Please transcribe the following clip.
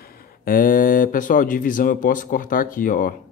Pessoal, divisão eu posso cortar aqui, ó.